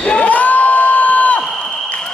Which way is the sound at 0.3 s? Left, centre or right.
Left.